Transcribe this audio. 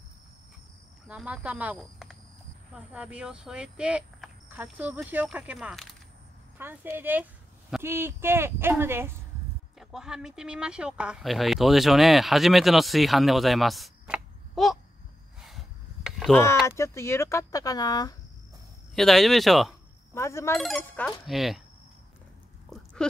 生卵、わさびを添えて、鰹節をかけます。完成です。TKM です。じゃあご飯見てみましょうか。はいはい。どうでしょうね。初めての炊飯でございます。お、どう？あー、ちょっと緩かったかな。いや、大丈夫でしょう。まずまずですか？ええ。